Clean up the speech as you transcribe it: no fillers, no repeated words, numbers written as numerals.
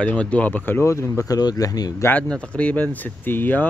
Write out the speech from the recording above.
بعدين ودوها بكالود، من بكالود لهني. وقعدنا تقريبا 6 أيام.